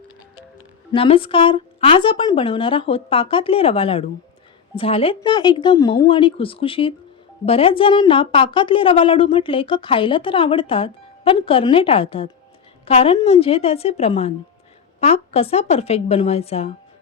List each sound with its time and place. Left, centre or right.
0.9 s a woman's voice: left